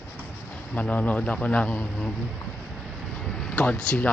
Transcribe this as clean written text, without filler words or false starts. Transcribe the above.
Manonood ako ng Godzilla.